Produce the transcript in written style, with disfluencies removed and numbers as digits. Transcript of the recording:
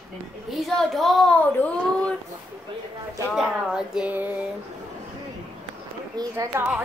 He's a doll, dude. Doll, dude. He's a doll.